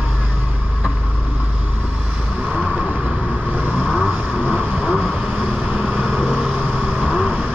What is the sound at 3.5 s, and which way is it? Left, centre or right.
Vehicle, centre.